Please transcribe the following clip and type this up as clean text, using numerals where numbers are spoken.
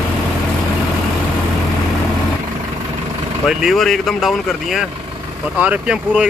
भाई लीवर एकदम डाउन कर दिए हैं और RPM पूरा।